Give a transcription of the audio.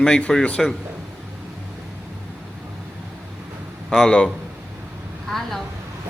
Make for yourself. Hello. Hello.